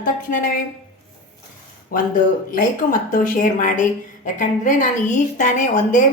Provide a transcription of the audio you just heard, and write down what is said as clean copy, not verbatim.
ತಕ್ಷಣವೇ ಒಂದು ಲೈಕು ಮತ್ತು ಶೇರ್ ಮಾಡಿ. ಯಾಕಂದರೆ ನಾನು ಈಗ ತಾನೇ ಒಂದೇ.